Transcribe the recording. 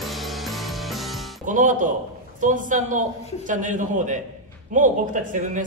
この後 SixTONES さんのチャンネルの方でもう僕たち 7 MEN。